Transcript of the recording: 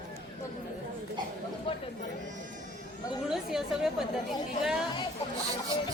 बुगणूस ह्यो सगळ्यो पद्दती तिगा.